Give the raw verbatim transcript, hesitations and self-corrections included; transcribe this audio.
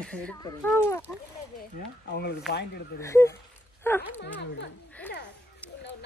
அவங்களுக்கு பாயிண்ட் எடுத்துருங்க.